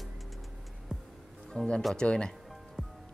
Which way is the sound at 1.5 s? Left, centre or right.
Left.